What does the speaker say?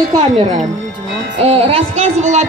Камера. Рассказывала о